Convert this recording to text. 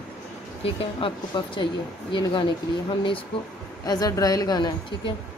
ठीक है। आपको पफ चाहिए ये लगाने के लिए, हमने इसको as a dry लगाना है, ठीक है।